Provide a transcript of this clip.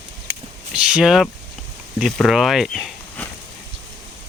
เชิบ เรียบร้อย